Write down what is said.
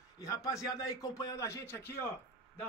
E rapaziada aí acompanhando a gente aqui, ó, da